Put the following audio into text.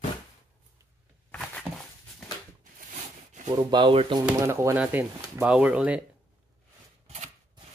Puro Bauer tong mga nakuha natin. Bauer uli.